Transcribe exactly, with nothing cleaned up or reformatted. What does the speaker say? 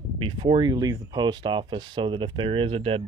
before you leave the post office so that if there is a dead